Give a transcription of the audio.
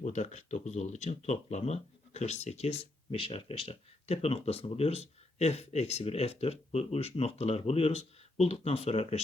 Bu da 49 olduğu için toplamı 48'miş arkadaşlar. Tepe noktasını buluyoruz. F eksi 1, F4 bu noktalar buluyoruz. Bulduktan sonra arkadaşlar.